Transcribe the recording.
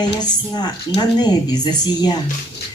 Ясна на небі засія.